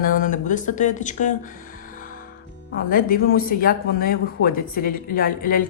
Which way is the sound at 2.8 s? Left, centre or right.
Left.